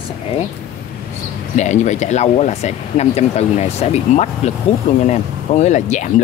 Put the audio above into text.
Sẽ để như vậy chạy lâu là sẽ 500 từ này sẽ bị mất lực hút luôn nha anh em, có nghĩa là giảm.